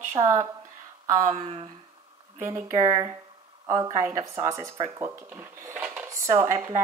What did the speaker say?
Ketchup, vinegar, all kind of sauces for cooking. So I plan.